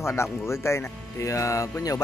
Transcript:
Hoạt động của cái cây này thì có nhiều.